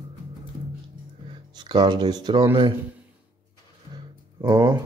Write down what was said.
Z każdej strony. O.